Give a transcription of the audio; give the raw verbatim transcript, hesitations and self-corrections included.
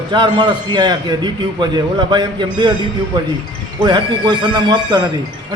ચાર માણસ કી આયા કે ડ્યુટી ઉપર છે. ઓલા ભાઈ એમ કે બે ડ્યુટી ઉપર છે. કોઈ સાચું કોઈ સરનામું આપતા નથી.